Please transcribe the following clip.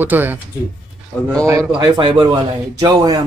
वो तो है। जी, और हाई फाइबर वाला है, जौ है।